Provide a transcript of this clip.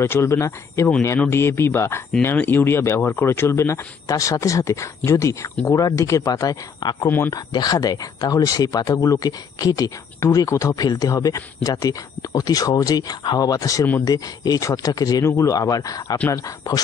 চলবে না এবং ন্যানো ডিএপি বা ন্যানো ইউরিয়া ব্যবহার করা চলবে না। তার সাথে সাথে যদি গোড়ার দিকের পাতায় আক্রমণ দেখা দেয় তাহলে সেই পাতাগুলোকে কেটে দূরে কোথাও ফেলতে হবে, যাতে অতি সহজেই হাওয়া বাতাসের মধ্যে এই ছত্রাকের রেণুগুলো আবার আপনার ফসল।